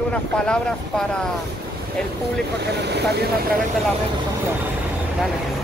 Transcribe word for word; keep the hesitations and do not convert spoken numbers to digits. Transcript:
Unas palabras para el público que nos está viendo a través de las redes sociales. Dale.